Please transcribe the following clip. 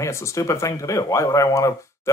It's a stupid thing to do. Why would I want to?